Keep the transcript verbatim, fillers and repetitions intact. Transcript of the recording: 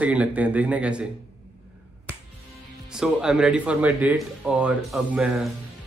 Second लगते हैं, देखना कैसे। So I am ready for my date और अब मैं।